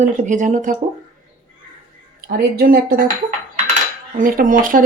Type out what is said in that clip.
এটা ভেজানো থাকুক। আর এর জন্য একটা দেখো আমি একটা মশলা।